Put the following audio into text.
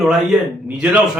লড়াইয়ে নিজেরাও।